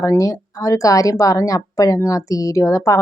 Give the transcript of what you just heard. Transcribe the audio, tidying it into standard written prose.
ആ ഒരു കാര്യം പറഞ്ഞ് അപ്പോഴങ്ങ് തീരും. അത്.